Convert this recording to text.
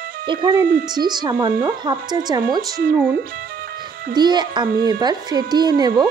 এখানে দিচ্ছি সামান্য হাফ চা চামচ নুন। দিয়ে আমি এবার ফেটিয়ে নেব।